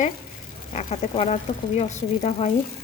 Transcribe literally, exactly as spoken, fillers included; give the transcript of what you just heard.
এক হাতে করার তো খুবই অসুবিধা হয়।